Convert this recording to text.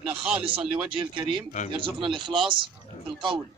خالصا لوجهه الكريم، يرزقنا الإخلاص في القول.